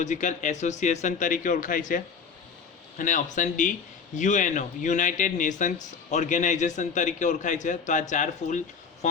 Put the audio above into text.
Association તરીકે ઓળખાય છે અને option D UNO, United Nations Organization તરીકે ઓળખાય છે. તો આ ચાર ફૂલ.